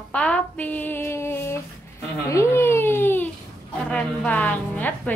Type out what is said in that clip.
Papi. Wih, keren banget.